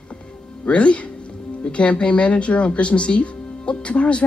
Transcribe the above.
Really? Your campaign manager on Christmas Eve? Well, tomorrow's.